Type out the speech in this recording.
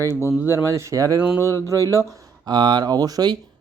বন্ধুদের মাঝে শেয়ারের অনুরোধ রইল। আর অবশ্যই।